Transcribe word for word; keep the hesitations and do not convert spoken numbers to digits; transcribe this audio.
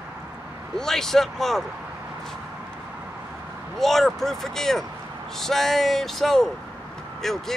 Lace-up model. Waterproof again. Same sole. It'll give